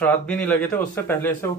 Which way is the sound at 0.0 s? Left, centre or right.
Centre.